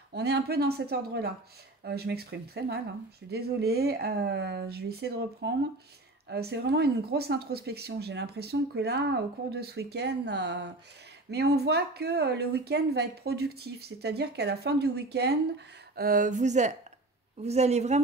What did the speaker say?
On est un peu dans cet ordre-là. Je m'exprime très mal, hein. Je suis désolée. Je vais essayer de reprendre. C'est vraiment une grosse introspection. J'ai l'impression que là, au cours de ce week-end, mais on voit que le week-end va être productif. C'est-à-dire qu'à la fin du week-end, vous allez vraiment